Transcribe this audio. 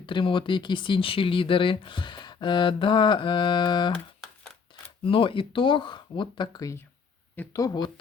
Підтримувати якісь інші лідери. Да, но итог вот такий. Итог вот.